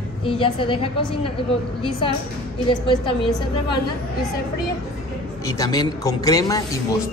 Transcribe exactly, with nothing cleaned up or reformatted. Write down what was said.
Y ya se deja cocinar, guisar y después también se rebana y se fríe. Y también con crema y mostaza.